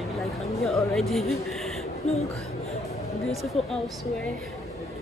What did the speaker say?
Like, I'm here already. Look, beautiful house where.